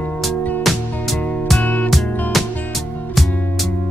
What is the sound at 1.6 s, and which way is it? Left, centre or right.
Music, left.